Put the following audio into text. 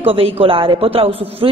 Veicolare potrà usufruire.